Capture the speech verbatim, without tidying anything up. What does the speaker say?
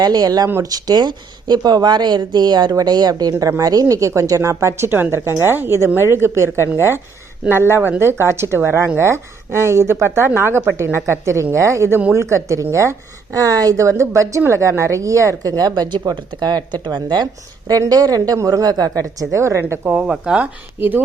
வேலையெல்லாம் முடிச்சுட்டு இப்போ வார இறுதி அறுவடை அப்படின்ற மாதிரி இன்றைக்கி கொஞ்சம் நான் பறிச்சுட்டு வந்திருக்கேங்க. இது மெழுகு பீர்க்கனுங்க, நல்லா வந்து காய்ச்சிட்டு வராங்க. இது பார்த்தா நாகப்பட்டினம் கத்திரிங்க, இது முள் கத்திரிங்க. இது வந்து பஜ்ஜி மிளகாய் நிறைய இருக்குங்க. பஜ்ஜி போடுறதுக்காக எடுத்துகிட்டு வந்தேன். ரெண்டே ரெண்டு முருங்கைக்காய் கிடச்சிது, ஒரு ரெண்டு கோவக்காய். இதுவும்.